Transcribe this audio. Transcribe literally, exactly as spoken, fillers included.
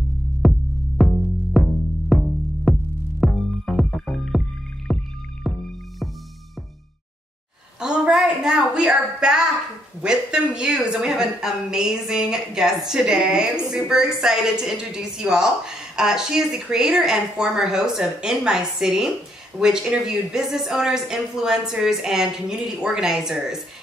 All right, now we are back with the Muse, and we have an amazing guest today. I'm super excited to introduce you all. Uh, she is the creator and former host of In My City, which interviewed business owners, influencers, and community organizers.